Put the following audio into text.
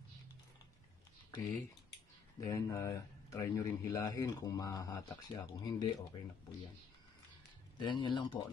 Okay. Then, try nyo rin hilahin kung mahahatak siya. Kung hindi, okay na po yan. Then, yan lang po.